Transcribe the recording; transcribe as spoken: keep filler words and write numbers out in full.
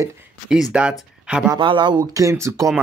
Is that her Babalawo came to come.